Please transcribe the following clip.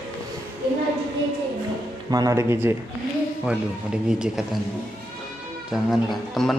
Ini ODGJ ini. Mana ODGJ? Waduh, ODGJ katanya. Janganlah, teman.